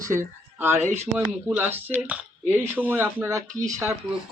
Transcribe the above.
আর এই সময় মুকুল আসছে, এই সময় আপনারা কি সার প্রয়োগ?